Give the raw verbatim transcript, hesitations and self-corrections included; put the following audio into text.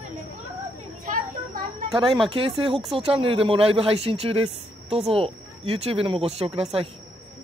ただいま京成北総チャンネルでもライブ配信中です。どうぞ YouTube でもご視聴ください。